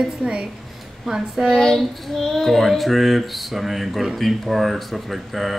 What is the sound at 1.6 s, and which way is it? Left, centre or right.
Speech, centre.